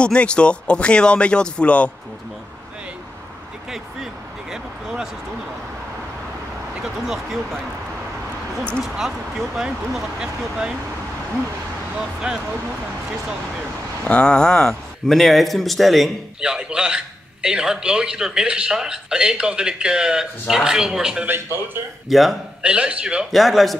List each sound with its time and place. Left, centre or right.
0.0 s speech: centre
3.7 s a sound: centre
6.8 s speech: centre
8.8 s speech: centre
12.0 s a man's voice: centre
14.0 s a man's voice: centre
22.6 s a man's voice: centre
23.3 s speech: centre